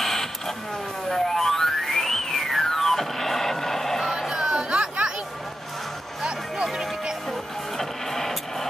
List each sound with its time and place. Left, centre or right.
0.0 s a sound: centre
1.0 s music: centre
4.3 s chatter: centre
7.2 s music: centre